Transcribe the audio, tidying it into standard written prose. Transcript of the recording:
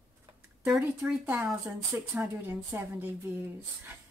33,670 views.